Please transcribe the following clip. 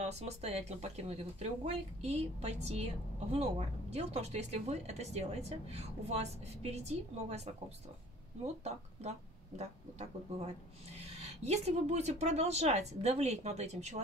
Самостоятельно покинуть этот треугольник и пойти в новое. Дело в том, что если вы это сделаете, у вас впереди новое знакомство. Вот так, да, вот так вот бывает. Если вы будете продолжать давлеть над этим человеком,